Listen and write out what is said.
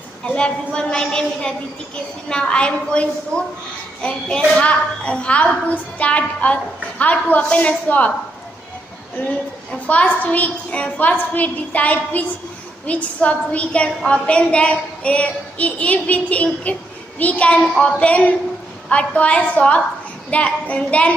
Hello everyone, my name is Aditi Kesi. Now I am going to tell how to open a shop. First we decide which shop we can open. Then if we think we can open a toy shop, then.